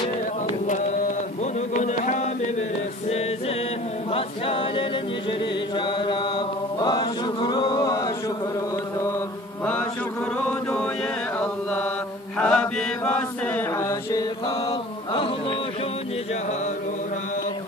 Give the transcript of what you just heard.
Аллагь, мунгун ХӀабиб рехсезе мацӀ лъалел ниж рижараб. Ва шукру, ва шукру, ва шукру дуе, Аллагь, ХӀабибасе гӀашикъал агьлулъун ниж гьарурал.